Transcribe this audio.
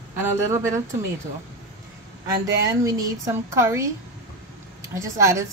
And a little bit of tomato. And then we need some curry. I just added